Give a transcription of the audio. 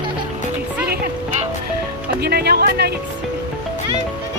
Yixi. Pag ginanya ko na, Yixi.